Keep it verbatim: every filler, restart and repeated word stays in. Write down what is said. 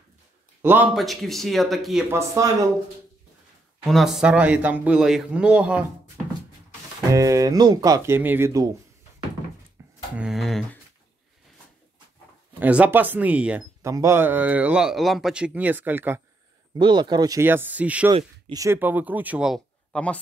Лампочки все я такие поставил. У нас в сарае там было их много. Э, ну, как я имею в виду. Э, запасные. Там лампочек несколько было. Короче, я еще, еще и повыкручивал. Там.